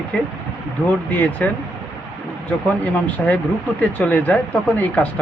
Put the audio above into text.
রেখে দৌড় দিয়েছেন, যখন ইমাম সাহেব রুকুতে চলে যায় তখন এই কাজটা।